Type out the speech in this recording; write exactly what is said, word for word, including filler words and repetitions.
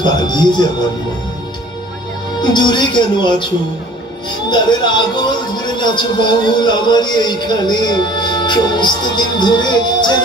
পালিয়ে যাবার মাঠ। দূরে কেন আছো? দ্বারের আগল ধরে নাচো বাউল আমারই এইখানে। সমস্ত দিন ধরে যেন।